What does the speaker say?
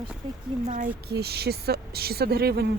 Ось такі Nike 600 гривень.